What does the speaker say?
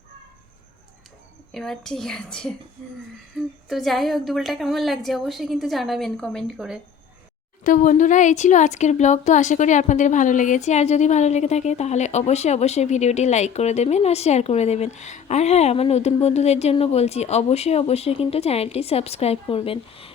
এবার ঠিক আছে। তো যাই হোক, দুলটা কেমন লাগছে অবশ্যই কিন্তু জানাবেন কমেন্ট করে। তো বন্ধুরা, এই ছিল আজকের ব্লগ। তো আশা করি আপনাদের ভালো লেগেছে। আর যদি ভালো লেগে থাকে তাহলে অবশ্যই অবশ্যই ভিডিওটি লাইক করে দেবেন আর শেয়ার করে দেবেন। আর হ্যাঁ, আমার নতুন বন্ধুদের জন্য বলছি, অবশ্যই অবশ্যই কিন্তু চ্যানেলটি সাবস্ক্রাইব করবেন।